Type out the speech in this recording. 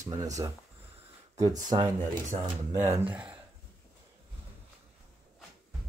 Is a good sign that he's on the mend.